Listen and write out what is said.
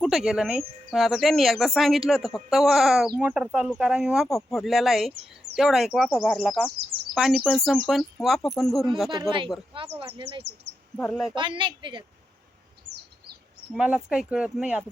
कुठं गेलं नाही, पण आता त्यांनी एकदा सांगितलं होतं फक्त मोटर चालू करा. मी वाफा फोडलेला आहे, तेवढा एक वाफा भरला का पाणी पण संपन, वाफा पण भरून जातो. बरोबर. वाफा भरलेला आहे तो. भरलाय का? पाणी नाही का त्याच्यात? मलाच काही कळत नाही आता.